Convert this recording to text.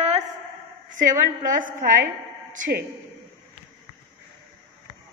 7 + 5 છે.